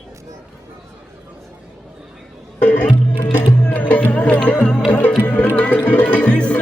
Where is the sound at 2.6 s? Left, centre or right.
Left.